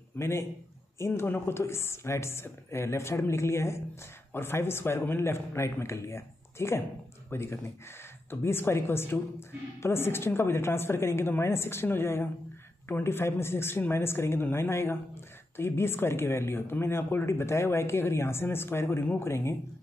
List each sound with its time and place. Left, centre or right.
0.2 s speech: left